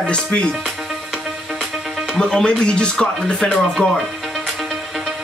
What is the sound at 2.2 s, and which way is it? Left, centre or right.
Speech, centre.